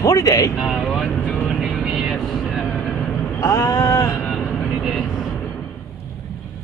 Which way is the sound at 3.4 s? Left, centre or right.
Left.